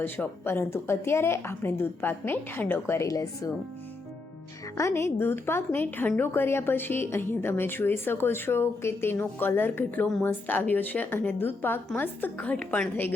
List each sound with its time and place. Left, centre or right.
0.4 s a woman's voice: left
3.1 s speech: left
4.8 s a woman's voice: left; by 12.8 s centre